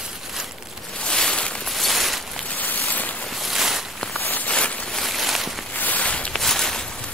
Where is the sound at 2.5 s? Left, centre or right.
Left.